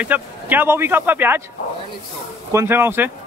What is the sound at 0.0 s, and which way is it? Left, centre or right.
Speech, centre.